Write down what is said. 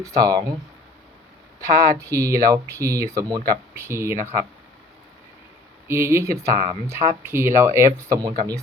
22ถ้า T แล้ว P สมมูลกับ P นะครับ E 23ถ้า P แล้ว F สมมูลกับนี้